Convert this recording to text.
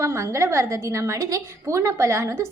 ಮಂಗಳವಾರದ ದಿನ ಮಾಡಿದರೆ ಪೂರ್ಣ ಫಲ ಅನ್ನೋದು.